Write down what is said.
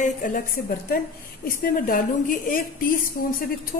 एक अलग से बर्तन, इसमें मैं डालूंगी 1 टीस्पून से भी थोड़ा।